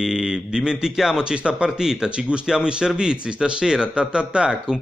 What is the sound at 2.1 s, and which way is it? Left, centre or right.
Speech, right.